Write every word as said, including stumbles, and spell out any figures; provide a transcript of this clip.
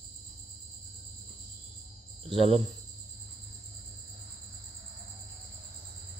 Zalem.